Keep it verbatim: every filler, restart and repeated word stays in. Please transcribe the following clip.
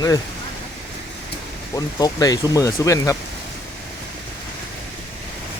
เอ้ย ฝนตกได้ซุมือซุเว้นครับ